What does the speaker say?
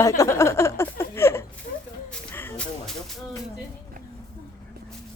원상 맞아? 어, 이제.